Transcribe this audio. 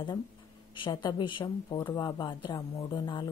Shatabhisham Purva Bhadra 3, 4.